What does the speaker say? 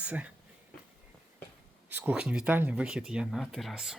З кухні вітальні вихід є на терасу.